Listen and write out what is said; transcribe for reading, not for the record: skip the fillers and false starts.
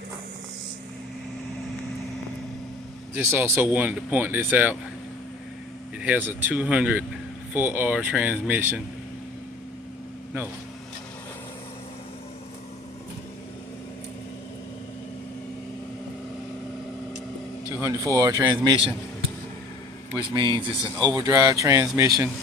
Just also wanted to point this out. It has a 204R transmission. No. 204R transmission, which means it's an overdrive transmission.